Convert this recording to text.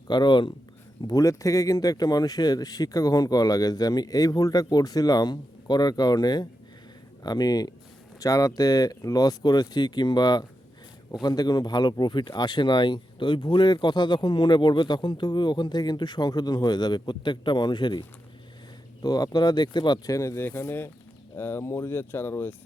কারণ ভুলের থেকে কিন্তু একটা মানুষের শিক্ষা গ্রহণ করা লাগে যে আমি এই ভুলটা করছিলাম, করার কারণে আমি চারাতে লস করেছি কিংবা ওখান থেকে কোনো ভালো প্রফিট আসে নাই। তো ওই ভুলের কথা যখন মনে পড়বে তখন তো ওখান থেকে কিন্তু সংশোধন হয়ে যাবে প্রত্যেকটা মানুষেরই। তো আপনারা দেখতে পাচ্ছেন যে এখানে মরিচের চারা রয়েছে।